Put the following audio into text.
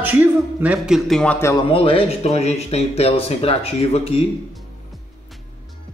Ativa, né? Porque ele tem uma tela AMOLED, então a gente tem tela sempre ativa aqui.